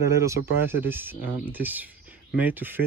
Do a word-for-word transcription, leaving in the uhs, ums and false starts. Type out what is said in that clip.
A little surprise that this um, this made to fit.